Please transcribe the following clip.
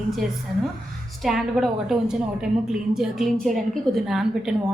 చేస్తాను. స్టాండ్ కూడా ఒకటే ఉంచాను, ఒకటేమో క్లీన్ చేయడానికి కొద్దిగా నానబెట్టాను.